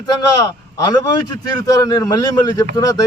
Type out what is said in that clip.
ఖచ్చితంగా అనుభవించి తీరుతారని నేను మళ్ళీ మళ్ళీ చెప్తున్నా.